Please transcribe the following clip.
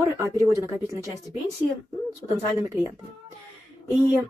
О переводе накопительной части пенсии с потенциальными клиентами. И